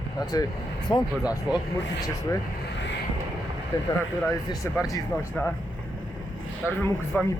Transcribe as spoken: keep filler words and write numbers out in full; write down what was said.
Znaczy, słonko zaszło, chmurki przyszły. Temperatura jest jeszcze bardziej znośna. Tak bym mógł z wami.